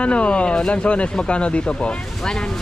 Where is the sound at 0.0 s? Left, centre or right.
Left.